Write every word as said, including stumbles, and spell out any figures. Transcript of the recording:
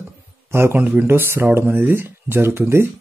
పదకొండు విండోస్ రావడం అనేది జరుగుతుంది.